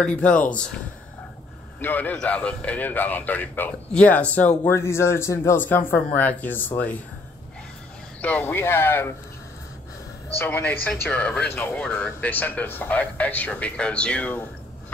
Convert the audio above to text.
30 pills. No, it is out on 30 pills. Yeah, so where did these other 10 pills come from miraculously? So when they sent your original order, they sent this extra because you.